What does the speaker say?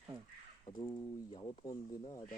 ಅದು ಯಾವತ್ತೋ ಒಂದು ದಿನ ಅದು.